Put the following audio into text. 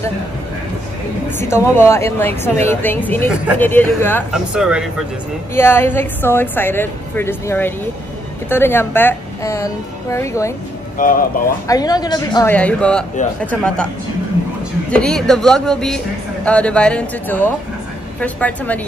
Si Tomo bawain like so many things. Ini punya dia juga. I'm so ready for Disney. Yeah, he's like so excited for Disney already. Kita udah nyampe and where are we going? Bawah. Are you not gonna be? Oh yeah, you bawa kacamata. Jadi the vlog will be divided into two. First part sama dia.